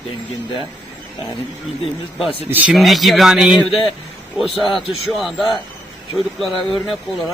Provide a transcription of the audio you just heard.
Denginde. Yani bildiğimiz basit bir saat. Şimdiki gibi hani Evde o saati şu anda çocuklara örnek olarak.